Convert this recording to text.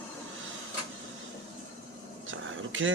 자, 이렇게.